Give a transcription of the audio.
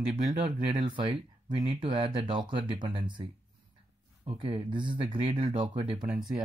In the build.gradle file, we need to add the Docker dependency. Okay, this is the Gradle Docker dependency.